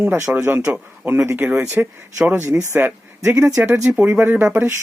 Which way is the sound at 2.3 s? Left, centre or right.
Right.